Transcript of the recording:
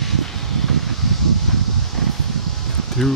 Two.